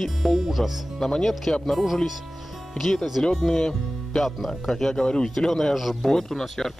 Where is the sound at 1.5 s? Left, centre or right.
Centre.